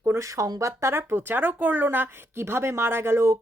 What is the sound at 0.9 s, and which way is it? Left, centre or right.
A woman's voice, right.